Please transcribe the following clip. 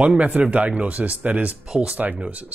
One method of diagnosis that is pulse diagnosis.